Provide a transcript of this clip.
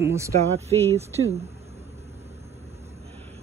I'm gonna start phase two.